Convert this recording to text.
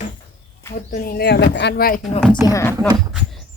หดตัวนี้แล้วแล้วก็อัดไว้พี่น้องสิหาดเนาะ